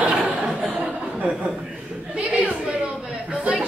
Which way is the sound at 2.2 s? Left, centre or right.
Right.